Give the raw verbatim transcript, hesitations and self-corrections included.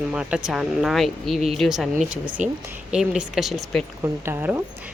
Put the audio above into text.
అనమాట చాలా ఈ వీడియోస్ అన్నీ చూసి ఏం డిస్కషన్స్ పెట్టుకుంటారో.